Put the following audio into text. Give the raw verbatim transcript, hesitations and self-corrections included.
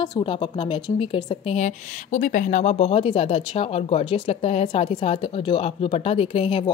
Suit आप अपना matching भी कर सकते हैं, वो भी पहना हुआ बहुत ही ज़्यादा अच्छा और गॉर्जियस लगता है। साथ ही साथ जो आप दुपट्टा देख रहे हैं वो।